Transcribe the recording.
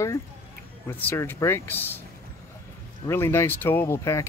With surge brakes. Really nice towable package.